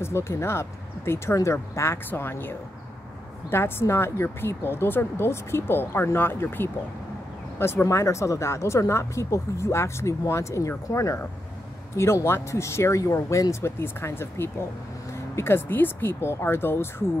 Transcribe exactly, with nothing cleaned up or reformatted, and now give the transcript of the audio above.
Is looking up, they turn their backs on you. That's not your people. Those are those people are not your people. Let's remind ourselves of that. Those are not people who you actually want in your corner. You don't want to share your wins with these kinds of people, because these people are those who